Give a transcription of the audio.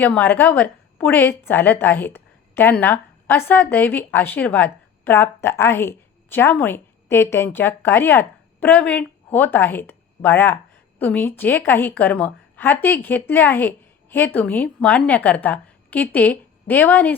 मार्गावर पुढे चालत आहेत. त्यांना असा दैवी आशीर्वाद प्राप्त आहे ज्यामुळे ते त्यांच्या कार्यात प्रवीण होत आहेत. बाळा, तुम्ही जे काही कर्म हाती घेतले आहे हे तुम्ही मान्य करता की ते देवाने.